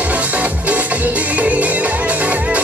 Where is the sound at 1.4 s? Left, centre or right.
Right.